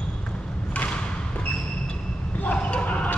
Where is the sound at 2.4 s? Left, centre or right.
Left.